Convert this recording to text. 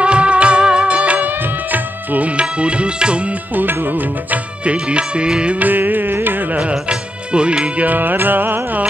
ఒంపులు సొంపులు తెలిసే వేళ పొయ్యారా.